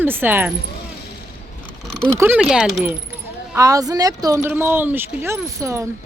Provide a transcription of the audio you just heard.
Mi sen? Uykun mu geldi? Ağzın hep dondurma olmuş, biliyor musun?